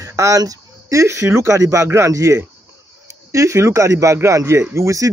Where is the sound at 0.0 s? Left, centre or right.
Right.